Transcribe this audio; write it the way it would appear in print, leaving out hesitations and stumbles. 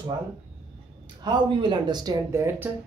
One, how we will understand that?